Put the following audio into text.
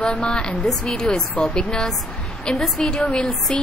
Verma and this video is for beginners. In this video we'll see